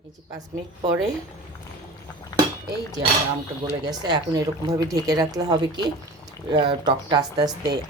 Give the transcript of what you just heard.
এই যে 5 মিনিট পরে এই যে আমার আমটা গলে গেছে। এখন এরকমভাবে ঢেকে রাখলে হবে কি, টকটা আস্তে আস্তে।